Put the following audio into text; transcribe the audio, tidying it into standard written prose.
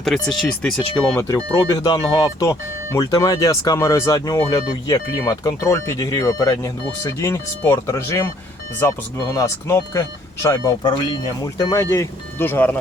36 тисяч кілометрів пробіг даного авто, мультимедіа з камерою заднього огляду, є клімат-контроль, підігріви передніх двох сидінь, спорт-режим, запуск двигуна з кнопки, шайба управління мультимедій. Дуже гарна.